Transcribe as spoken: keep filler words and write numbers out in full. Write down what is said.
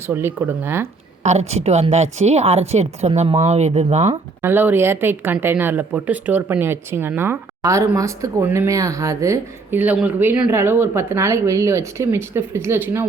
சொல்லி கொடுங்க. அரைச்சிட்டு வந்தாச்சு. அரைச்சி எடுத்துகிட்டு வந்த மாவு இது தான். நல்லா ஒரு ஏர்டைட் கண்டெய்னரில் போட்டு ஸ்டோர் பண்ணி வச்சிங்கன்னா ஆறு மாதத்துக்கு ஒன்றுமே ஆகாது. இதில் உங்களுக்கு வேணுன்ற அளவு ஒரு பத்து நாளைக்கு வெளியில் வச்சுட்டு மிச்சத்தை ஃப்ரிட்ஜில் வச்சிங்கன்னா.